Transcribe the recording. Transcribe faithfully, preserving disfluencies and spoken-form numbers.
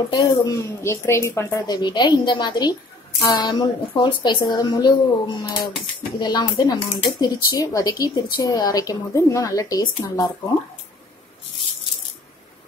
போட்டு egg gravy பண்ணுறதை விட இந்த மாதிரி முழு ஹோல் ஸ்பைஸ், அதாவது முழு இதெல்லாம் வந்து நம்ம வந்து திரித்து வதக்கி திரித்து அரைக்கும் போது இன்னும் நல்ல டேஸ்ட் நல்லாயிருக்கும்.